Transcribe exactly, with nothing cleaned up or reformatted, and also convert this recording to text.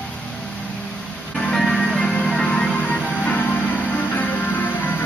(no speech)